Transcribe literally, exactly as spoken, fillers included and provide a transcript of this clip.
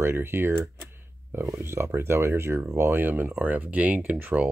Here. Uh, operate that way. Here's your volume and R F gain control.